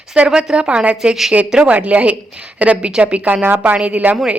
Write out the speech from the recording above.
सर्वत्र पाण्याचे क्षेत्र वाढले आहे. रब्बीच्या पिकांना पाणी दिल्यामुळे.